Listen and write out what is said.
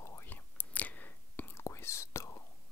Voi in questo.